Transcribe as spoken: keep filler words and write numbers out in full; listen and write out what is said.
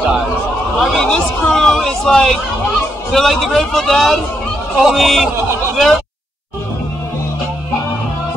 Times. I mean, this crew is like, they're like the Grateful Dead, only they're.